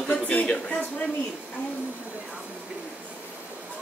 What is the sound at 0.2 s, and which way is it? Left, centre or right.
Speech, left.